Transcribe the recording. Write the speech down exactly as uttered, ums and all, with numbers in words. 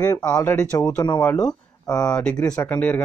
Already చదువుతున్న వాళ్ళు degree second year.